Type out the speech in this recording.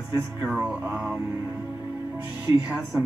This girl, she has some.